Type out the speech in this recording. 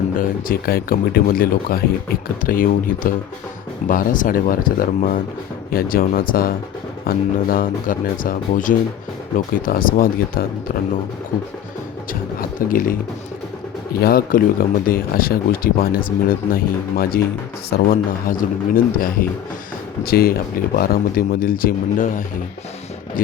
मंडळ जे काय कमिटीमधले लोक आहेत एकत्र येऊन इथं 12-12:30च्या दरम्यान या जेवणाचा, अन्नदान करण्याचा, भोजन लोक इथं आस्वाद घेतात. मित्रांनो, खूप छान. आता गेले या कलियुगामध्ये अशा गोष्टी पाहण्यास मिळत नाही. माझी सर्वांना हात जोडून विनंती आहे, जे आपले बारामतीमधील जे मंडळ आहे, जे.